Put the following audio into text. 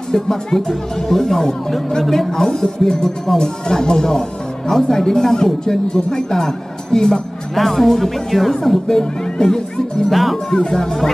Được mặc với chiếc tối màu, các mép áo được viền một vòng lại màu đỏ. Áo dài đến ngang cổ chân gồm hai tà, khi mặc tà sau được bắt chéo sang một bên, thể hiện sự kín đáo, dịu dàng và.